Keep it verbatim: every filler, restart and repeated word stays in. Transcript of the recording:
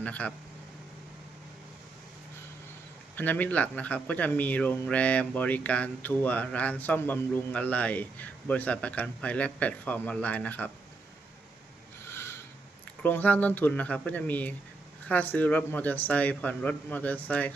นะครับ พันธมิตรหลักนะครับก็จะมีโรงแรมบริการทัวร์ร้านซ่อมบำรุงอะไหล่บริษัทประกันภัยและแพลตฟอร์มออนไลน์นะครับ โครงสร้างต้นทุนนะครับก็จะมีค่าซื้อรถมอเตอร์ไซค์ผ่อนรถมอเตอร์ไซค์